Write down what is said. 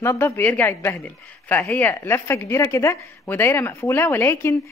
بيتنضف بيرجع يتبهدل. فهي لفه كبيرة كده ودايره مقفولة، ولكن.